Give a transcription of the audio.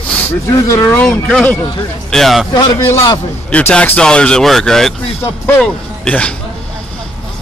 Refusing her own color. Yeah. Gotta be laughing. Your tax dollars at work, right? Piece of poo. Yeah.